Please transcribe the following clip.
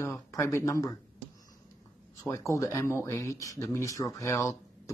Private number. So I called the MOH, the Ministry of Health, to